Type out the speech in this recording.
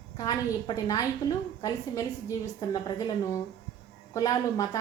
కానీ ఇప్పటి నాయకులు కలిసిమెలిసి జీవిస్తున్న ప్రజలను కులాలు, మతాలు.